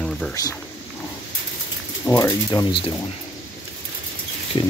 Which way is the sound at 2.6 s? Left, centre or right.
Left.